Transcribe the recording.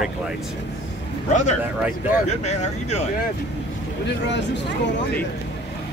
Brake lights. Brother. That right there. Good man, how are you doing? Good. We didn't realize this was going on today.